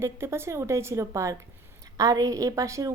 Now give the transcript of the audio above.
দেখতে পাচ্ছেন, ওটাই ছিল পার্ক। আর এই পাশের।